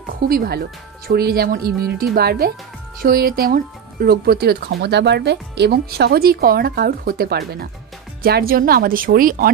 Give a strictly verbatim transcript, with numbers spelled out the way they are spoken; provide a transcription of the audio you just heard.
খুবই ভালো। শরীরে যেমন ইমিউনিটি বাড়বে, শরীরে তেমন রোগ প্রতিরোধ ক্ষমতা বাড়বে এবং সহজেই করোনা কারোর হতে পারবে না, যার জন্য আমাদের শরীর অনেক।